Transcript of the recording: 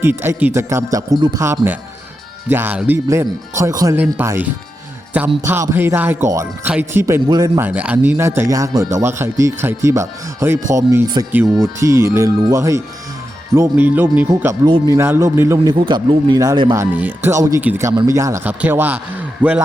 ไอ้กิจกรรมจากคุณรูปภาพเนี่ย อย่ารีบเล่น ค่อยๆเล่นไป จำภาพให้ได้ก่อน ใครที่เป็นผู้เล่นใหม่เนี่ยอันนี้น่าจะยากหน่อยแต่ว่าใครที่แบบเฮ้ยพอมี skill ที่เรียนรู้ว่าเฮ้ย รูปนี้รูปนี้คู่กับรูปนี้นะ รูปนี้รูปนี้คู่กับรูปนี้นะอะไรมานี้คือเอาจริงกิจกรรมมันไม่ยากหรอกครับ แค่ว่าเวลา